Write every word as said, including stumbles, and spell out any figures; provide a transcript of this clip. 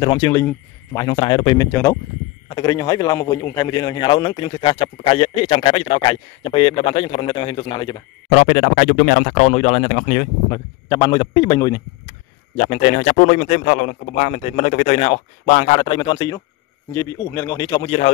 តែរំជាងលេងសប្បាយក្នុងស្រែទៅពេលមានអញ្ចឹងទៅទឹករីងហើយវាឡើងមកវិញអ៊ុំកែមួយទៀតឥឡូវហ្នឹងខ្ញុំធ្វើការចាប់បកាយចាំកែទៅទៅកៃចាំពេលដែលបានទៅខ្ញុំថតអ្នកទាំងអស់គ្នាទស្សនាលេខបាទរាល់ពេលដែលដាក់បកាយយប់យប់មានអារម្មណ៍ថាក្រនុយដល់អ្នកទាំងអស់គ្នាចាប់បាននុយតែពីរបីនុយនេះយ៉ាប់មែនទេចាប់ព្រួនុយមែនទេមកដល់ឥឡូវហ្នឹងក៏ពិបាកមែនទេមិនដឹងទៅវាទៅណាអស់បាទកាលត្រីមិនទាន់ស៊ីនោះនិយាយពីអូអ្នកទាំងអស់គ្នាជាប់មួយទៀតហើយ។